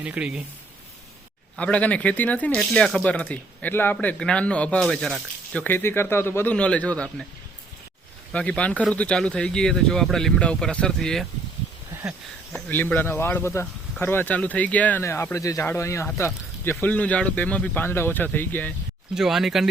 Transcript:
નીકળી ગઈ. આપણા કને ખેતી નથી ને એટલે આ ખબર નથી, એટલે આપણે જ્ઞાનનો અભાવ છે જરાક. જો ખેતી કરતા હો તો બધું નોલેજ હોત આપને. બાકી પાનખર ઋતુ ચાલુ થઈ ગઈ છે, તો જો આપણા લીમડા ઉપર અસર થઈ છે, લીમડાના વાળ બધા ખરવા ચાલુ થઈ ગયા અને આપણે જે ઝાડો અહીંયા હતા, જે ફૂલનું ઝાડ હતું, તેમાં બી પાંદડા ઓછા થઈ ગયા. જો આની.